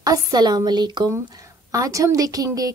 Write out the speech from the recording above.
अस्सलाम वालेकुम। आज हम देखेंगे।